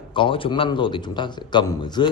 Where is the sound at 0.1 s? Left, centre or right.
Centre.